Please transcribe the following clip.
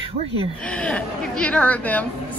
We're here. If you'd heard them.